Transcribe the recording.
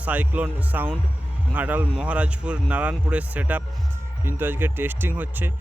Cyclone sound Ghatal Maharajpur নারায়ণপুরের set কিন্তু আজকে testing হচ্ছে।